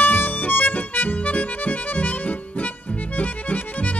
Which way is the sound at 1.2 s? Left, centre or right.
Left.